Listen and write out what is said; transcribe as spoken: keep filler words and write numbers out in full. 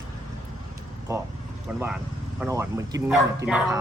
กรอบหวานหวานๆอ่อนๆเหมือนกินเหมือนกินมะพร้าว